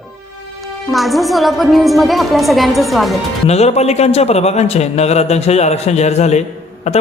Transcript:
माझं सोलापूर न्यूजमध्ये आपल्या सगळ्यांचं स्वागत. नगरपालिकांच्या प्रभागांचे नगराध्यक्षाचे आरक्षण जाहीर झाले. आता.